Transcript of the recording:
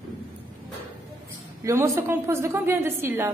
Le mot se compose de combien de syllabes?